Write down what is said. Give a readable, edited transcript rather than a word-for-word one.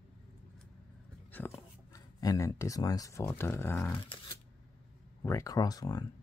So, and then this one's for the Red Cross one.